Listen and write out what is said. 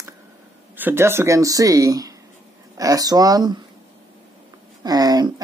So just you can see S1 and